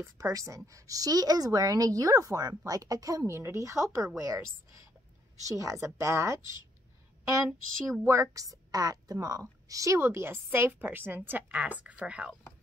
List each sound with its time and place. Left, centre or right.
0.2 s a woman's voice: right
3.3 s a woman's voice: right
9.9 s a woman's voice: right; by 12.3 s centre